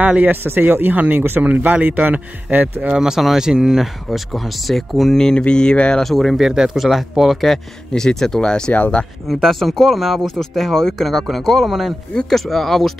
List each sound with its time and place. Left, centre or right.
0.0 s speech: right
0.3 s speech: right
1.4 s speech: right
3.2 s speech: centre
5.4 s speech: left
6.0 s speech: centre
6.4 s speech: centre
6.8 s speech: centre; by 8.7 s left
8.7 s speech: left
9.3 s speech: centre